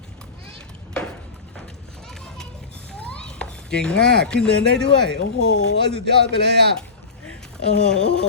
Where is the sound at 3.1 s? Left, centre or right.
Centre.